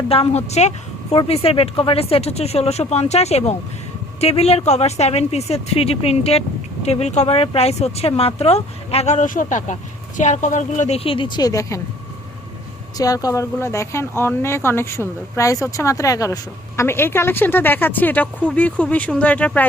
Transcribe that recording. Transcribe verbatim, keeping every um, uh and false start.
দাম হচ্ছে ফোর পিসের বেড কভারের সেট হচ্ছে ষোলোশো পঞ্চাশ এবং টেবিলের কভার সেভেন পিসের three D printed table কভারের price হচ্ছে মাত্র এগারোশো টাকা। চেয়ার কভারগুলো দেখিয়ে দিচ্ছি, এই দেখেন চেয়ার কভারগুলো দেখেন, অনেক অনেক সুন্দর। প্রাইস হচ্ছে মাত্র এগারোশো। আমি এই কালেকশনটা দেখাচ্ছি, এটা খুবই খুবই সুন্দর। এটার প্রাইস।